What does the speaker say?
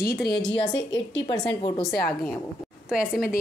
जीत रही हैं जिया से 80% वोटों से आगे हैं वो। तो ऐसे में।